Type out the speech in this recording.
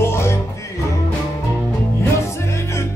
Voitti. Jos ei nyt.